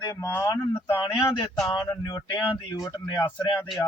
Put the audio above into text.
دے مان، نتانیاں دے تان، نیوٹیاں دی اوٹ، نیاسریاں دے۔